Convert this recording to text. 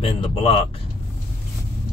Spin the block.